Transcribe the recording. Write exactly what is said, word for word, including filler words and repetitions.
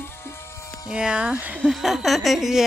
Yeah. Yeah.